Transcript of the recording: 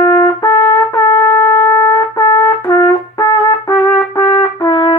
(no speech)